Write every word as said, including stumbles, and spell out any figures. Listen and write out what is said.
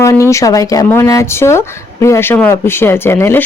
Morning, সবাই কেমন আছো? প্রিয়া সমর অফিসিয়াল চ্যানেলে।